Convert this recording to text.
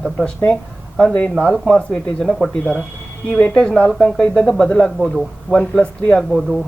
ಪ್ರಶ್ನೆ. ಅಂದರೆ 4 ಮಾರ್ಕ್ಸ್ ವೇಟೇಜನ್ನು ಕೊಟ್ಟಿದ್ದಾರೆ. ಈ ವೇಟೇಜ್ 4 ಅಂಕ ಇದ್ದದ್ದು ಬದಲಾಗ್ಬೋದು, 1 + 3 ಆಗ್ಬೋದು.